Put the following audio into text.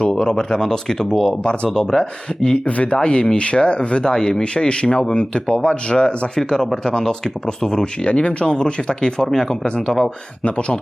Robert Lewandowski to było bardzo dobre i wydaje mi się, jeśli miałbym typować, że za chwilkę Robert Lewandowski po prostu wróci. Ja nie wiem, czy on wróci w takiej formie, jaką prezentował na początku.